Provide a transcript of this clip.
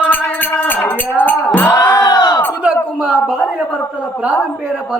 అయ్యా, తుదకు మా భార్య భర్తల ప్రాణం పేర.